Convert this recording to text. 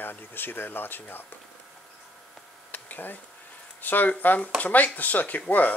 You can see they're lighting up. Okay, so to make the circuit work,